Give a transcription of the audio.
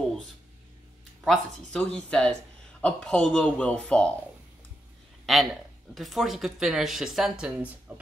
Prophecy. So he says, Apollo will fall. And before he could finish his sentence,